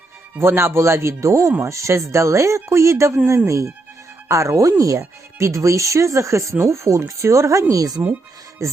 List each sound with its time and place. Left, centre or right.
0.3 s speech: right
1.6 s speech: right
7.2 s speech: right